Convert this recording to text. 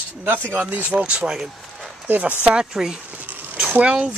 Nothing on these Volkswagen. They have a factory 12